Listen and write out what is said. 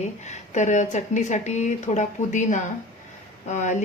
तर चटणीसाठी थोडा पुदिना,